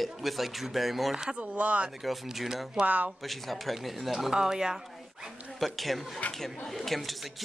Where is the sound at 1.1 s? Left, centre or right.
Centre.